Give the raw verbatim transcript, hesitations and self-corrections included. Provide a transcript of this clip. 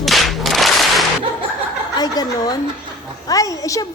Ay, ganon. Ay, syempre.